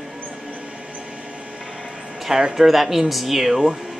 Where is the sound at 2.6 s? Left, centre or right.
Centre.